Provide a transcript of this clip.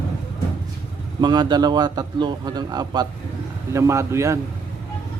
Mga dalawa, tatlo hanggang apat, lamado yan.